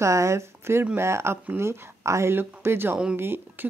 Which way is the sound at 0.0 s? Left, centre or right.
Right.